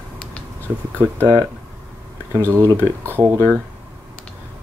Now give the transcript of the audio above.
So if we click that, it becomes a little bit colder.